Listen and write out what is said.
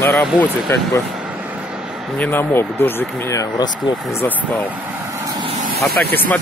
На работе как бы не намок, дождик меня врасплох не застал. А так и смотри.